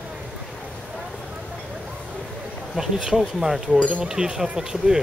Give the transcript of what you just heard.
Mag niet schoongemaakt worden, want hier gaat wat gebeuren.